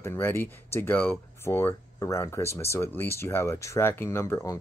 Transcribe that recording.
And ready to go for around Christmas. So at least you have a tracking number on.